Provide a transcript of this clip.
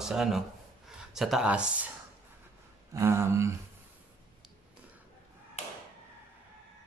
Sa ano, sa taas.